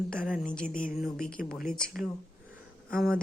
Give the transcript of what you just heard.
তারা নিজেদের নবীকে বলেছিল, আমাদের।